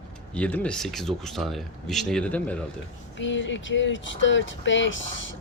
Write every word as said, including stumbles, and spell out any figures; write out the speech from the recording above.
Yedi mi? sekiz dokuz tane. Vişne yedi değil mi herhalde? bir, iki, üç, dört, beş,